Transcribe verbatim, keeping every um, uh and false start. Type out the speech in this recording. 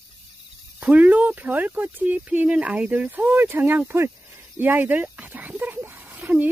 블루 별꽃이 피는 아이들 솔정향풀, 이 아이들 아주 한들한들하니.